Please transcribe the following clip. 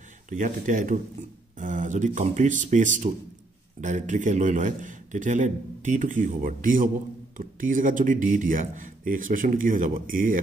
তো ইয়াত এতিয়া এইটো যদি কমপ্লিট স্পেচটো ডাইলেক্ট্ৰিকে লৈ লয়, তেতিয়াহ'লে টিটো কি হ'ব? ডি হ'ব। তো টি জেগাত যদি ডি দিয়া, এই এক্সপ্ৰেশ্যনটো কি হৈ যাব? এ।